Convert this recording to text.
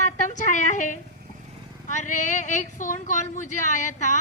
मातम छाया है। अरे, एक फोन कॉल मुझे आया था।